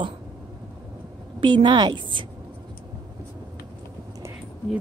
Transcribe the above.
Be nice. You